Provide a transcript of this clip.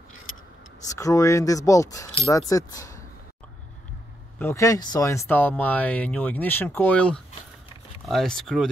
Screw in this bolt, that's it. Okay, so I installed my new ignition coil. I screwed